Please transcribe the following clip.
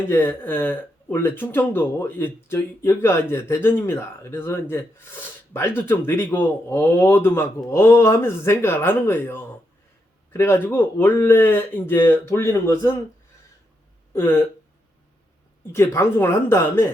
이제 원래 충청도 여기가 이제 대전입니다. 그래서 이제 말도 좀 느리고 어도 많고 어 하면서 생각을 하는 거예요. 그래가지고 원래 이제 돌리는 것은 이렇게 방송을 한 다음에.